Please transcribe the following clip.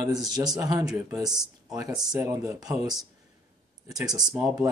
This is just 100, but it's, like I said on the post, it takes a small